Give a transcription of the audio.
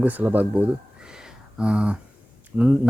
ಸುಲಭ ಆಗ್ಬೋದು. ನನ್ನ.